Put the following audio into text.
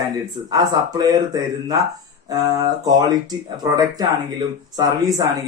Standards, ആ supplier തരുന്ന quality product ആണെങ്കിലും സർവീസ് ആണെങ്കിലും.